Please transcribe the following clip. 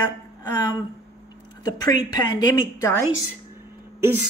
The pre-pandemic days is